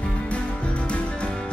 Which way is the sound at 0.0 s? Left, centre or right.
Centre.